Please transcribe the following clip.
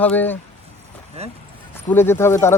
হবে, স্কুলে যেতে হবে। তারা।